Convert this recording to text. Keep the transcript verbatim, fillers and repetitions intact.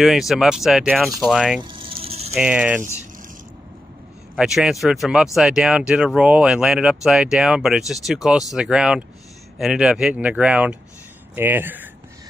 Doing some upside down flying, and I transferred from upside down, did a roll, and landed upside down, but it's just too close to the ground. Ended up hitting the ground, and